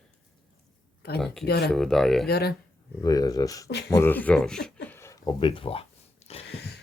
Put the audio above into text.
Fajnie. Biorę. Taki się wydaje. Biorę. Wyjeżdżasz. Możesz wziąć obydwa.